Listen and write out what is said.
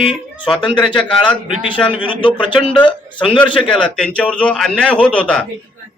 स्वातंत्र्याच्या काळात ब्रिटिशांविरुद्ध प्रचंड संघर्ष केला, त्यांच्यावर जो अन्याय होत होता.